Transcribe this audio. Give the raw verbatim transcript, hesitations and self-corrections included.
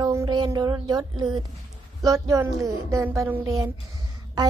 โรงเรียนโดยรถยนต์หรือรถยนต์หรือเดินไปโรงเรียน I.